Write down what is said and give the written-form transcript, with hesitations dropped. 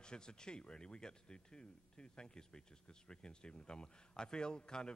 It's a cheat, really. We get to do two thank you speeches because Ricky and Stephen have done one. I feel kind of